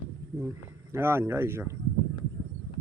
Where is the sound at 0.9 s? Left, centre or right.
Centre.